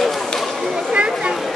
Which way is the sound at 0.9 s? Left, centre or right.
Right.